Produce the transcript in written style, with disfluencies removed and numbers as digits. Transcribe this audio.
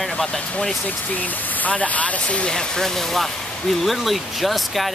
About that 2016 Honda Odyssey we have currently in the lot. We literally just got